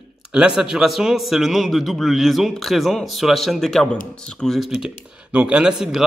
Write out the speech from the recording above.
L'insaturation, c'est le nombre de doubles liaisons présents sur la chaîne des carbones. C'est ce que je vous expliquais. Donc un acide gras